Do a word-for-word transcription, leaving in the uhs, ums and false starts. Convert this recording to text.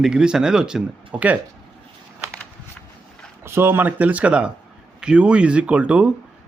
Degrees అనేది వచ్చింది. Okay, so మనకు తెలుసు కదా, Q is equal to.